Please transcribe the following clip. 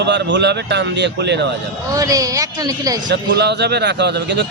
বার ভুল হবে, টান দিয়ে খুলে নেওয়া যাবে। ওরে, একটা খুলে এটা খোলাও যাবে, রাখাও যাবে, কিন্তু।